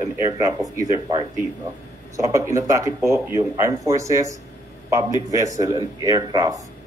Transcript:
And aircraft of either party. No? So kapag inatake po yung armed forces, public vessel, and aircraft,